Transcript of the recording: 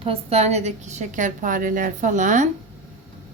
Pastanedeki şekerpareler falan.